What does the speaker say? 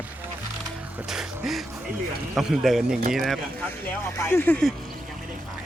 ต้องเดินอย่างนี้นะครับ คราวที่แล้วเอาไปยังไม่ได้ขาย